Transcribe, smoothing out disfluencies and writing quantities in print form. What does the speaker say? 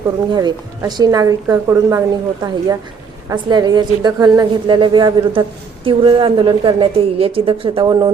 करून घ्यावे अशी नागरिकांकडून मागणी होत आहे. या असल्याने याची दखल न घेतल्याने याविरोधात तीव्र आंदोलन करण्यात येईल, याची दक्षता व नोंद.